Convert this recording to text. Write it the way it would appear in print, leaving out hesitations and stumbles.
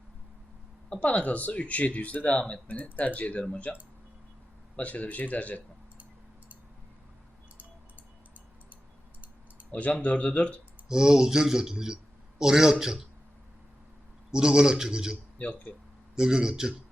Bana kalırsa 3700'de devam etmeni tercih ederim hocam. Başka da bir şey tercih etmem. Hocam 4'e 4. Ha, olacak zaten hocam. Araya atacak. Bu da gol atacak hocam. Yok yok. Yok yok, atacak.